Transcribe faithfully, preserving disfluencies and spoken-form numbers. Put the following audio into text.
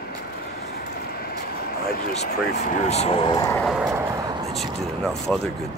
I just pray for your soul that you did enough other good